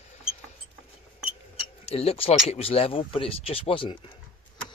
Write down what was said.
It looks like it was level, but it just wasn't.